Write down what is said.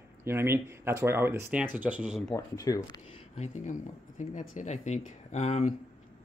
You know what I mean? That's why the stance adjustments is important too. I think that's it. I think.